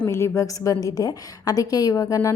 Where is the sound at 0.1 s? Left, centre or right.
Left.